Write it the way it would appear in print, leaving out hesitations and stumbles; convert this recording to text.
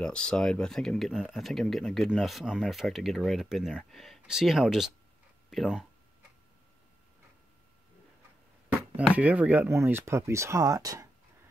Outside, but I think I'm getting a good enough. Matter of fact, I get it right up in there. See how just, you know. Now, if you've ever gotten one of these puppies hot,